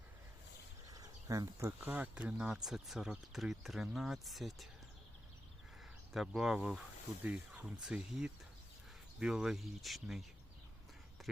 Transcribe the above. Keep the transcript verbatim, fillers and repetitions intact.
Н П К тринадцять сорок три тринадцять. Добавив туди фунгіцид біологічний.